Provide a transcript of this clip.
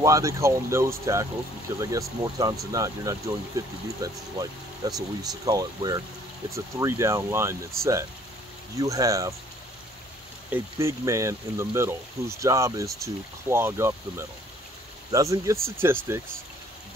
Why they call them nose tackles, because I guess more times than not, you're not doing the 50 defenses like that's what we used to call it, where it's a three-down lineman set. You have a big man in the middle whose job is to clog up the middle. Doesn't get statistics.